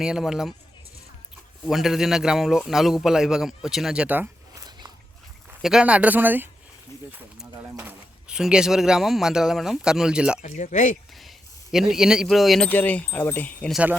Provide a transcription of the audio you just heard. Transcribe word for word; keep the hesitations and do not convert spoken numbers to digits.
మండలం ఒంటరిదిన్న గ్రామంలో నాలుగు పళ్ళ విభాగం వచ్చిన జత. ఎక్కడన్నా అడ్రస్ ఉన్నది? సుంకేశ్వరి గ్రామం, మంత్రాలయ మండలం, కర్నూలు జిల్లా. ఎన్ని ఎన్ని ఇప్పుడు ఎన్ని వచ్చారు ఆడబట్టి? ఎన్నిసార్లు?